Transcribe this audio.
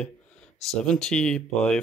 70 by